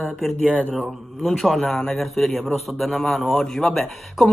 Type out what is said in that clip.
Per dietro. Non c'ho una cartoleria, però sto dando una mano oggi, vabbè.